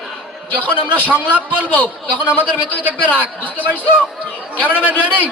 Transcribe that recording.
যখন আমরা সংলাপ বলবো তখন আমাদের ভেতরে থাকবে রাগ, বুঝতে পারছো? Cameraman ready?